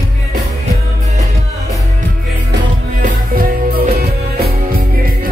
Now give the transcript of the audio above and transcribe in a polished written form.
Que no me llames más, que no me vas a encontrar.